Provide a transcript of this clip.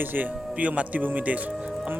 প্রিয় মাতৃভূমি দেশ। আমরা।